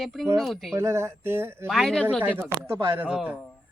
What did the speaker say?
Rappelling नव्हते. पहिलं ते वगैरे पायऱ्याच होते फक्त. काय फक्त पायऱ्याच होत्या. हो.